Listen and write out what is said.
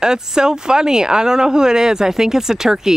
That's so funny. I don't know who it is. I think it's a turkey.